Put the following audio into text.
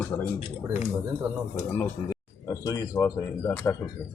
Sir, అయింది. ఇప్పుడు present run అవుతుంది. రన్ అవుతుంది. సూయి శ్వాస స్పెషల్.